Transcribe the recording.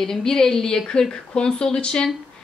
1.50'ye 40 konsol için.